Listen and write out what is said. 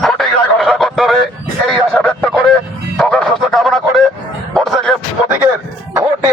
সঠিক রায় ঘোষণা করতে হবে, এই আশা ব্যক্ত করে সকল সুস্থ কামনা করে মোটরসাইকেল প্রতীকের ভোট।